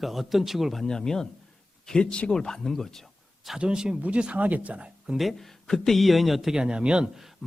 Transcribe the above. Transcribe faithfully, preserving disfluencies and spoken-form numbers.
그러니까 어떤 취급을 받냐면 개 취급을 받는 거죠. 자존심이 무지 상하겠잖아요. 근데 그때 이 여인이 어떻게 하냐면